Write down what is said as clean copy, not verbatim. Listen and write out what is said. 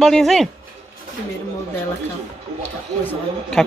Bolinhas aí? Primeiro modela com a coisa lá. Com a